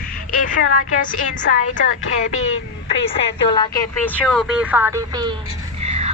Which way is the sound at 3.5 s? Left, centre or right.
Centre.